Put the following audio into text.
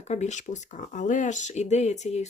Така більш плоска. Але ж ідея цієї